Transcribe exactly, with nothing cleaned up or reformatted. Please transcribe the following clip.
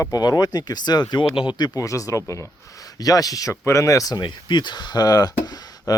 Поворотники, все діодного типу вже зроблено. Ящичок перенесений під е,